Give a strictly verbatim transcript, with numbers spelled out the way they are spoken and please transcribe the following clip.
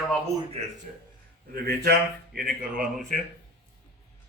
બહુ ઇન્ટરેસ્ટ છે, એટલે વેચાણ એને કરવાનું છે.